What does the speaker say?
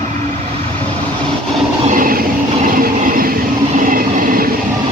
(no speech)